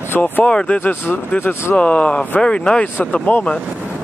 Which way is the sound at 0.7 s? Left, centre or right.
Left.